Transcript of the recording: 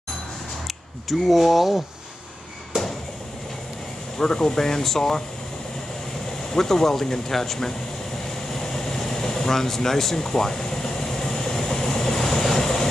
Dewalt vertical bandsaw with the welding attachment runs nice and quiet.